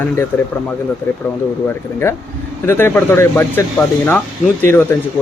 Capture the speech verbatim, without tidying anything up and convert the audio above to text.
இந்திய திரைப்படமாக இந்த திரைப்படம் வந்து உருவாயிருக்குதுங்க. இந்த திரைப்படத்தோடைய பட்ஜெட் பார்த்தீங்கன்னா நூற்றி இருபத்தஞ்சு கோடி.